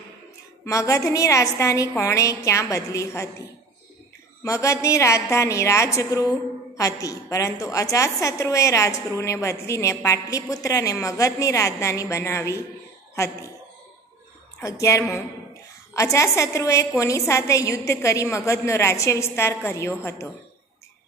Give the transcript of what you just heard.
મગધની રાજધાની કોણે ક્યાં બદલી હતી? મગધની રાજધાની રાજગૃહ હતી, પરંતુ અજાતશત્રુએ રાજગૃહને બદલીને પાટલીપુત્રને મગધની રાજધાની બનાવી હતી. 11મું, અજાતશત્રુએ કોની સાથે યુદ્ધ કરી મગધનો રાજ્ય વિસ્તાર કર્યો હતો?